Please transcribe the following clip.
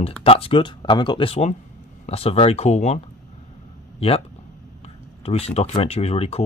That's good. I haven't got this one. That's a very cool one. Yep. The recent documentary was really cool.